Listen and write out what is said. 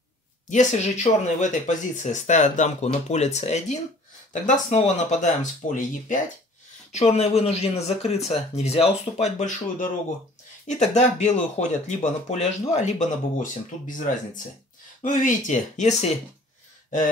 Если же черные в этой позиции ставят дамку на поле c1, тогда снова нападаем с поля e5. Черные вынуждены закрыться, нельзя уступать большую дорогу. И тогда белые уходят либо на поле h2, либо на b8, тут без разницы. Ну и видите, если